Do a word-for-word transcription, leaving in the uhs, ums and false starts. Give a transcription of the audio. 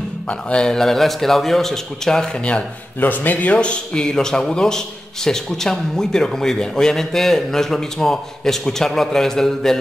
Bueno, eh, la verdad es que el audio se escucha genial. Los medios y los agudos se escuchan muy pero que muy bien. Obviamente no es lo mismo escucharlo a través del, del